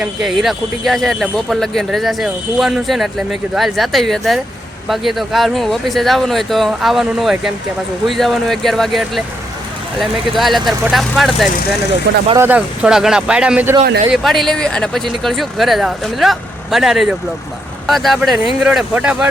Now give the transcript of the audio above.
કેમ કે હીરા ખૂટી ગયા છે એટલે બપોર લગીને રજા છે, હુવાનું છે ને, એટલે મેં કીધું હાલ જાતા આવીએ અત્યારે. બાકી તો કાલ હું ઓફિસે જવાનું હોય તો આવવાનું ન હોય, કેમ કે પાછું હુઈ જવાનું હોય 11 વાગે. એટલે મેં કીધું હાલ અત્યારે ફોટા પાડતા આવી. તો એને તો ફોટા પાડવા હતા, થોડા ઘણા પાડ્યા મિત્રો, અને હજી પાડી લેવી અને પછી નીકળશું ઘરે જવા. તો મિત્રો, બના રહેજો બ્લોગમાં. તો આપણે રિંગ રોડે ફોટા પાડ.